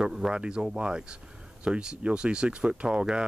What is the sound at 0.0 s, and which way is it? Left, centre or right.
Speech, centre.